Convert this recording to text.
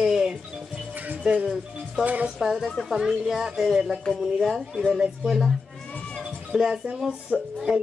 De todos los padres de familia de la comunidad y de la escuela, le hacemos.